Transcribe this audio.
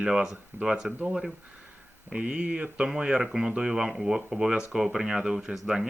Для вас 20 доларів. І тому я рекомендую вам обов'язково прийняти участь в даній.